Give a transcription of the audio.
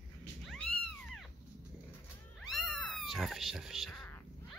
Safi, safi, safi.